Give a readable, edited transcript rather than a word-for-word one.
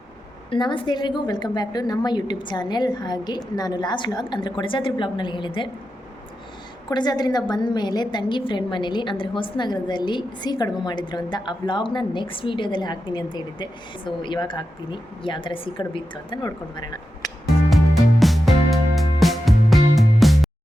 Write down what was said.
ನಮಸ್ತೆ ಎಲ್ರಿಗೂ, welcome back to ನಮ್ಮ ಯೂಟ್ಯೂಬ್ ಚಾನೆಲ್. ಹಾಗೆ ನಾನು ಲಾಸ್ಟ್ ವ್ಲಾಗ್ ಅಂದರೆ ಕೊಡಚಾದ್ರಿ ವ್ಲಾಗ್ನಲ್ಲಿ ಹೇಳಿದ್ದೆ, ಕೊಡಚಾದ್ರಿಂದ ಬಂದ ಮೇಲೆ ತಂಗಿ ಫ್ರೆಂಡ್ ಮನೇಲಿ ಅಂದರೆ ಹೊಸನಗರದಲ್ಲಿ ಸಿಹಿ ಕಡುಬು ಮಾಡಿದ್ರು ಅಂತ. ಆ ವ್ಲಾಗ್ನ ನೆಕ್ಸ್ಟ್ ವೀಡಿಯೋದಲ್ಲಿ ಹಾಕ್ತೀನಿ ಅಂತ ಹೇಳಿದ್ದೆ. ಸೊ ಇವಾಗ ಹಾಕ್ತೀನಿ, ಯಾವ ಥರ ಸಿಹಿ ಕಡುಬು ಇತ್ತು ಅಂತ ನೋಡ್ಕೊಂಡು ಬರೋಣ.